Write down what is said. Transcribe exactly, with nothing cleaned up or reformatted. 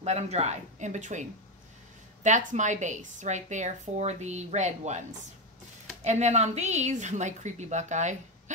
Let them dry in between. That's my base right there for the red ones. And then on these, I'm like creepy Buckeye.